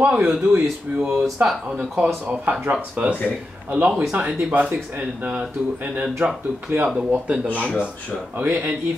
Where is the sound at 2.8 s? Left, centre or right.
Right.